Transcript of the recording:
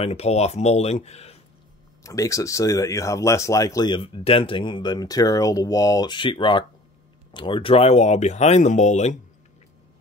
To pull off molding makes it so that you have less likely of denting the material, the wall, sheetrock, or drywall behind the molding.